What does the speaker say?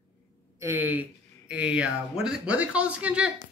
What do they call this again, Jay?